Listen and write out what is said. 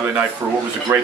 Night for what was a great